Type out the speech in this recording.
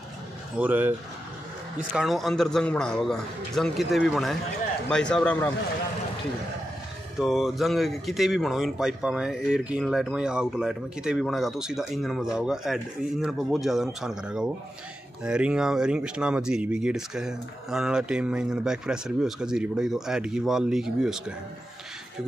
और इस कारण वो अंदर जंग बनावेगा। जंग कितने भी बनाए भाई साहब, राम राम, ठीक है। तो जंग कितने भी बनो इन पाइपा में, एयर की इनलेट में या आउटलेट में, कितने भी बनेगा तो सीधा इंजन में जाओगा। एड इंजन पर बहुत ज़्यादा नुकसान करेगा वो। रिंग पिस्टना में जीरी भी गेट इसका है। आने वाला टाइम में engine back pressure भी उसका जीरी पड़ेगी तो एड की वाल लीक भी उसका है। क्योंकि।